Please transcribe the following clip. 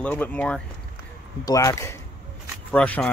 A little bit more black brush on.